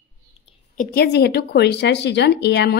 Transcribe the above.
এতিয়া যিহেতু খৰিচাৰ ছিজন, এয়া মই।